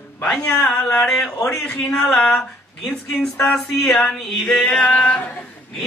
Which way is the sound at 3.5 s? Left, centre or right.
Centre.